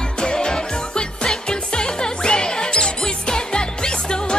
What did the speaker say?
Quick, think and save the day. We scared that beast away.